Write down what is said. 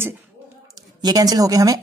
ये कैंसिल होके हमें।